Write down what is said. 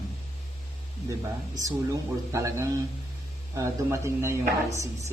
'Di ba? Isulong or talagang dumating na yung ICC.